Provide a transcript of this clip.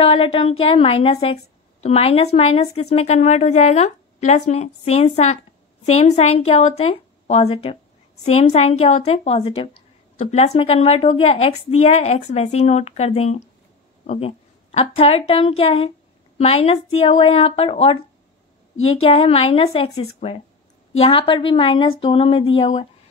वाला टर्म क्या है, माइनस एक्स, तो माइनस माइनस किस में कन्वर्ट हो जाएगा, प्लस में। सेम साइन क्या होते हैं, positive, same sign क्या होते हैं, पॉजिटिव, तो प्लस में कन्वर्ट हो गया। एक्स दिया है, एक्स वैसे ही नोट कर देंगे। ओके, अब थर्ड टर्म क्या है, माइनस दिया हुआ है यहाँ पर, और ये क्या है, minus x square, यहाँ पर भी माइनस दोनों में दिया हुआ है।